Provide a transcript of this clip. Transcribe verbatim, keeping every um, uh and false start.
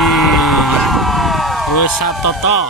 Rusa Toto.